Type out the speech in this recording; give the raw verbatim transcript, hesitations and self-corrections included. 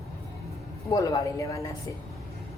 બોલ વાળી લેવાના છે.